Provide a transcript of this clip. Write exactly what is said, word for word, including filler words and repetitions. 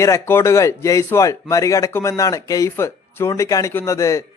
ഈ റെക്കോർഡുകൾ ജയ്സ്വാൾ മറികടക്കുമെന്നാണ് കെയ്ഫ് ചൂണ്ടിക്കാണിക്കുന്നത്.